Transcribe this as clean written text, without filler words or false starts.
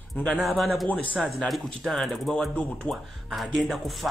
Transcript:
Nga n'abaana b'ono essaawa zino ali ku kitanda gwe bawadde obutwa agenda kufa.